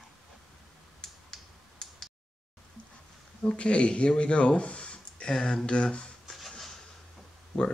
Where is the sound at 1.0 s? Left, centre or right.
Left.